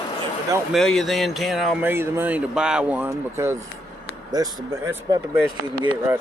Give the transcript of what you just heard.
If I don't mail you the antenna, I'll mail you the money to buy one, because that's about the best you can get right